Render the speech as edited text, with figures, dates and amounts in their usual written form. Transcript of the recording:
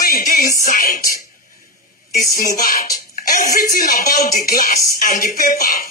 Wey dey inside is Mohbad. Everything about the glass and the paper.